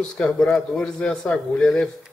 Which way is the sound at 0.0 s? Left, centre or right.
Centre.